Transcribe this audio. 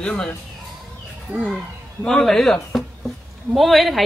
Momo. Momo.